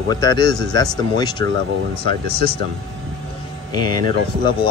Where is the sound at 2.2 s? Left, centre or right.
Right.